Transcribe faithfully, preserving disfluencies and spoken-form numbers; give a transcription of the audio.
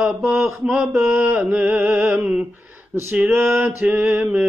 Bakma benim siretimi.